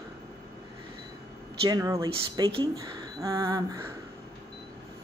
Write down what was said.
Generally speaking.